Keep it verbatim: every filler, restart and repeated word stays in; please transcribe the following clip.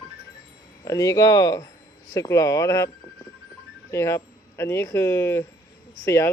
อันนี้ก็สึกหรอนะครับ นี่ครับ อันนี้คือเสีย